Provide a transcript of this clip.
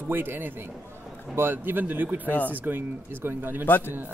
Weight anything, but even the liquid phase is going down. Even But